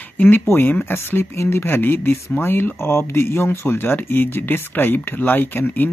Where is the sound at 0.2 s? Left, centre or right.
Left.